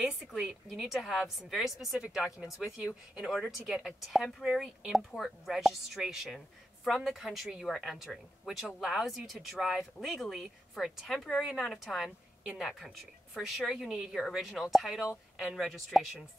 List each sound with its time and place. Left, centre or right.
0.0 s a woman's voice: centre
3.3 s a woman's voice: centre
7.6 s a woman's voice: centre
8.6 s a woman's voice: centre
10.2 s a woman's voice: centre
10.8 s a woman's voice: centre